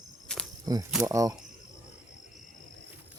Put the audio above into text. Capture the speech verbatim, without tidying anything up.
อืมบ่เอา